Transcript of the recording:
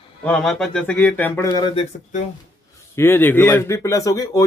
और हमारे पास जैसे कि ये टेम्पर्ड वगैरह देख सकते हो, ये देख लो भाई। HD plus होगी,